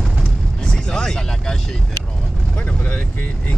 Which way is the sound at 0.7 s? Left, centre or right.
Centre.